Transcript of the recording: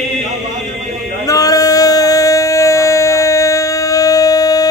نعرہ۔